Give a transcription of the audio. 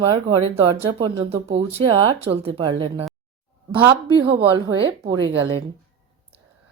ঘরের দরজা পর্যন্ত পৌঁছে আর চলতে পারলেন না, ভাববিহ্বল হয়ে পড়ে গেলেন।